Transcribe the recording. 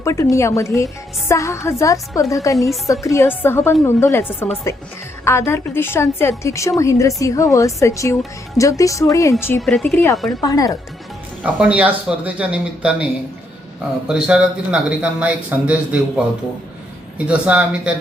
पटूंनी यामध्ये 6000 स्पर्धकांनी सक्रिय सहभाग नोंदवल्याचं समजतंय. आधार प्रतिष्ठानचे अध्यक्ष महेंद्र सिंह व सचिव जगदीश धोडे यांची प्रतिक्रिया आपण पाहणार आहोत. आपण या स्पर्धेच्या निमित्ताने परिसरातील नागरिकांना एक संदेश देऊ पाहतो की जसं आम्ही त्या